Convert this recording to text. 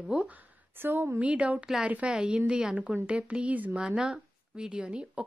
So మీ doubt clarify అయ్యింది అనుకుంటే please మన వీడియోని.